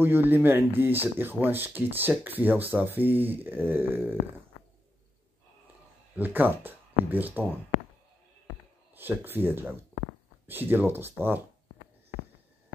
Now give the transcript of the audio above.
اللي ما عنديش الاخوان، شكيت شك فيها وصافي. الكات البيرطون شك فيها هاد العود، ماشي ديال لوطوستار.